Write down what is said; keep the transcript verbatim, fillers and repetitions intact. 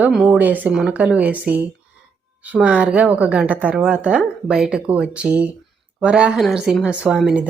మూడేసి మునకలు వేసి సుమారుగా ఒక గంట తర్వాత బయటకు వచ్చి వరాహ నరసింహస్వామిని.